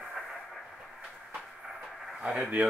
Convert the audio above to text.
I had the